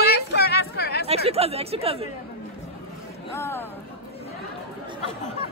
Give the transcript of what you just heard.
Ask her, ask her, ask her. Extra cousin, extra cousin.